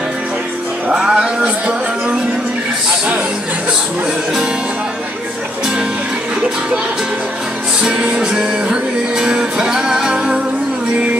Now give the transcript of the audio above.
Eyes burn, sweat. Seems every valley.